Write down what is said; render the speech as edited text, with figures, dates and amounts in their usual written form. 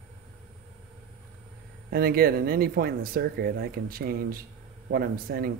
And again, at any point in the circuit, I can change what I'm sending.